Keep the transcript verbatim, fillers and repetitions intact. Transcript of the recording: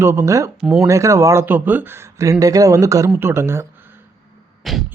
தோப்புங்க. மூணு ஏக்கரா வாழைத்தோப்பு, ரெண்டு ஏக்கரா வந்து கரும்பு தோட்டங்க.